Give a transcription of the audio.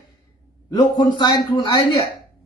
លោកហ៊ុនសែនខ្លួនឯងនេះ។